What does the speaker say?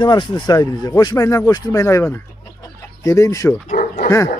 Ne varsınız sahibinize? Koşmayın lan, koşturmayın hayvanı. Gebeymiş o. Heh.